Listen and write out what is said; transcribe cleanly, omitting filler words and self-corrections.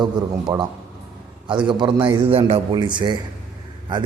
இருக்கும் படம். அதுக்கப்புறம் தான் இதுதான்டா போலீஸு, அது.